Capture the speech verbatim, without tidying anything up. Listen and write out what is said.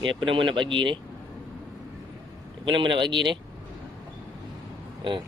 Ni apa nama nak bagi ni? Apa nama nak bagi ni? Ha.